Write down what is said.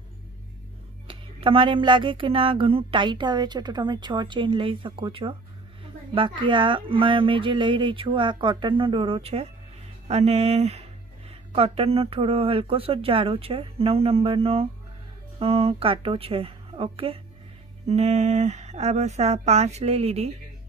તમારે એમ લાગે કે ના, ઘણું ટાઈટ આવે છે, તો તમે 6 ચેઇન લઈ શકો છો. બાકી આ મેં જે લઈ રહી છું આ કોટનનો દોરો છે અને કોટનનો થોડો હલકો સો જાડો છે, 9 નંબરનો કાંટો છે. ઓકે, ને આ બસ આ 5 લઈ લીધી.